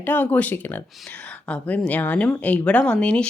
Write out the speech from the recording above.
ആഘോഷിക്കുന്നത്. അപ്പം ഞാനും ഇവിടെ വന്നതിന്.